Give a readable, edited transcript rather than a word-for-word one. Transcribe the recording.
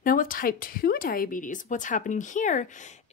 Now with type 2 diabetes, what's happening here